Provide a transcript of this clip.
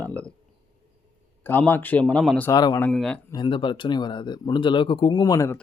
நல்லது. காமாட்சி அம்மனை மனசார வணங்குங்க, எந்த பிரச்சனையும் வராது. முடிஞ்ச அளவுக்கு குங்கும நிறத்தை.